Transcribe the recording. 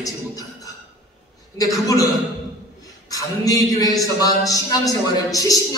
알지 못한다. 근데 그분은 감리교회에서만 신앙생활을 70년